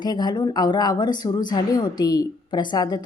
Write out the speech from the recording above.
घालून आवराआवर सुरू झाली होती. प्रसाद.